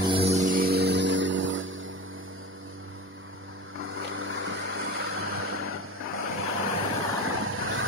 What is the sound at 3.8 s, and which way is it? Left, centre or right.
Vehicle, right.